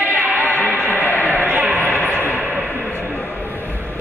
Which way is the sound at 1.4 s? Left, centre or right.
Right.